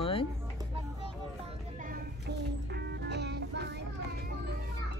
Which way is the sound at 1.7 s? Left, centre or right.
Right.